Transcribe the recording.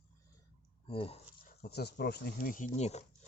Оце з прошлих вихідних.